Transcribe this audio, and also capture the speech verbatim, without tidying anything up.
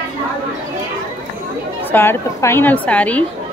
So அடுத்து final sari.